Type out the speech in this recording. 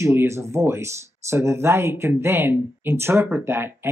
As a voice so that they can then interpret that.